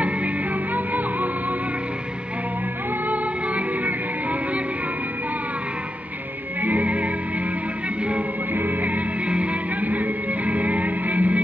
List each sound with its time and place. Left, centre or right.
0.7 s music: right
3.1 s music: right
6.6 s music: right
8.5 s music: right
9.3 s music: right